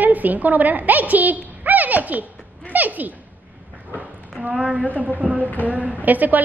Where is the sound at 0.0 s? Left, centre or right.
Right.